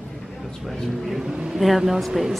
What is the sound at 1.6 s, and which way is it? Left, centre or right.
Speech, centre.